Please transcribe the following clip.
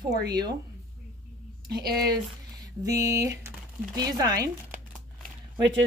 For you is the design, which is